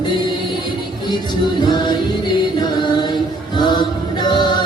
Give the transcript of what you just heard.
কিছু নাই রে নাই আমরা।